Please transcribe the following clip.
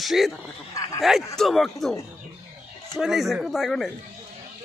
শীত এই তো ভক্ত চলেছে কোথায় কোনে।